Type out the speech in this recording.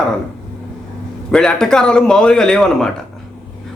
వీళ్ళ ఎట్టకారాలు మామూలుగా లేవన్నమాట.